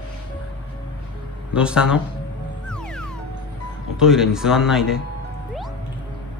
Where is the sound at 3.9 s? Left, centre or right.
Centre.